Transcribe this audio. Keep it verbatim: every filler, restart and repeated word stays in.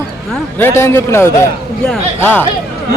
Rate ఏం చెప్పినావు ఇది? ఆ.